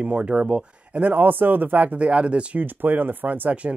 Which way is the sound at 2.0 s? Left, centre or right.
Right.